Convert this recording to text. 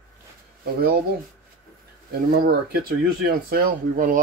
available. And remember, our kits are usually on sale. We run a lot.